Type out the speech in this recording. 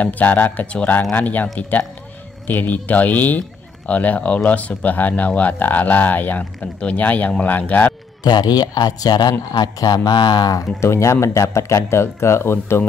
Cara kecurangan yang tidak diridhoi oleh Allah Subhanahu wa Ta'ala, yang tentunya yang melanggar dari ajaran agama, tentunya mendapatkan keuntungan.